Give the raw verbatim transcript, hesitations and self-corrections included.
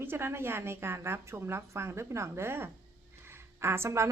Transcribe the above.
วิจารณญาณในการรับชมรับฟังเด้อพี่น้องเด้อ อ่าสำหรับ